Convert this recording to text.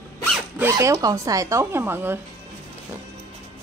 Dây kéo còn xài tốt nha mọi người.